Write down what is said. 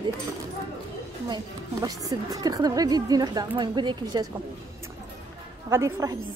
المهم باش تسد كنخدم غير بيدين وحده. المهم قول لي كيف جاتكم، غادي يفرح بزاف.